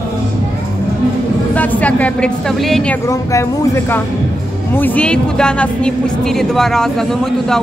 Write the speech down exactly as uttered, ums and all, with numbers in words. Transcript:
Туда всякое представление, громкая музыка. Музей, куда нас не пустили два раза, но мы туда.